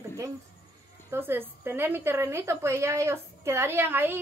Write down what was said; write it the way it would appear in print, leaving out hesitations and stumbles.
Pequeños. Entonces, tener mi terrenito, pues ya ellos quedarían ahí.